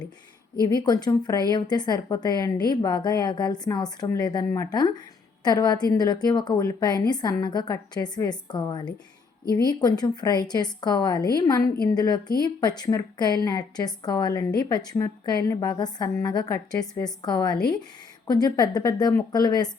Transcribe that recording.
ఇవి కొంచెం ఫ్రై అవుతే సరిపోతాయండి, బాగా వేగాల్సిన అవసరం లేదనమాట. తర్వాత ఇందులోకి ఒక ఉల్లిపాయని సన్నగా కట్ చేసి వేసుకోవాలి. ఇవి కొంచెం ఫ్రై చేసుకోవాలి. మనం ఇందులోకి పచ్చిమిరపకాయలని యాడ్ చేసుకోవాలండి. పచ్చిమిరపకాయలని బాగా సన్నగా కట్ చేసి వేసుకోవాలి. కొంచెం పెద్ద పెద్ద ముక్కలు.